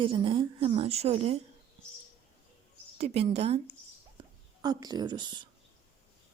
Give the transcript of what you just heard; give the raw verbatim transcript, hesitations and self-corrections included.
Yerine hemen şöyle dibinden atlıyoruz.